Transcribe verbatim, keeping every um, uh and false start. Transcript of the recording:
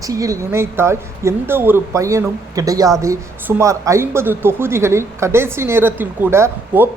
கட்சியில் இணைத்தால் எந்த ஒரு பயனும் கிடையாது. சுமார் ஐம்பது தொகுதிகளில் கடைசி நேரத்தில் கூட ஓ.